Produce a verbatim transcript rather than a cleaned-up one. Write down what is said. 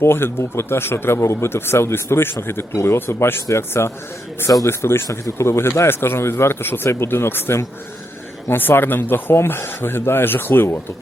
Погляд був про те, що треба робити псевдоісторичну архітектуру. І от ви бачите, як ця псевдоісторична архітектура виглядає. Скажімо відверто, що цей будинок з тим мансардним дахом виглядає жахливо. Тобто